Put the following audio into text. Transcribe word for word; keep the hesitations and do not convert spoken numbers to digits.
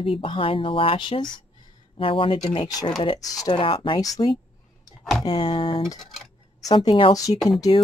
Be behind the lashes, and I wanted to make sure that it stood out nicely. And something else you can do.